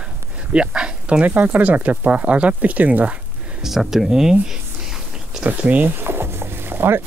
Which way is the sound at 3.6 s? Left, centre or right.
Centre.